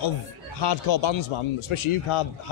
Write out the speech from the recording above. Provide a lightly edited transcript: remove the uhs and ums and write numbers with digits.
Of hardcore bands, man, especially you.